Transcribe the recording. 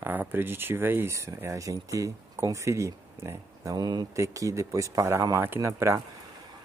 A preditiva é isso, é a gente conferir, né? Não ter que depois parar a máquina para